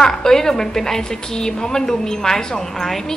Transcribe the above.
เอ้ยหรือมันเป็นไอศครีมเพราะมันดูมีไม้สองไม้มี